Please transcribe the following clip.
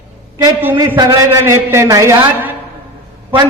की तुम्ही सगळेजण एकटे नाही आहात, पण.